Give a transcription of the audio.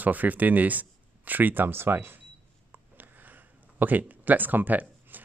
For 15 is 3 times 5. Okay, let's compare.